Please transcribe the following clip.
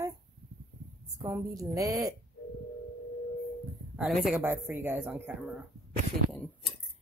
It's gonna be lit. All right, let me take a bite for you guys on camera so you can.